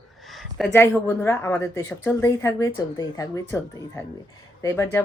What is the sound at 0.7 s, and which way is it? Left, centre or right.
A woman's voice, centre.